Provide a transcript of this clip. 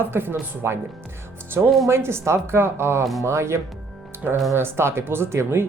Ставка фінансування. В цьому моменті ставка має стати позитивною.